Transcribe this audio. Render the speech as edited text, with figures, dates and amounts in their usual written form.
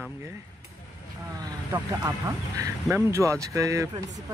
नाम क्या है? डॉक्टर आभा। मैम, जो आज का ये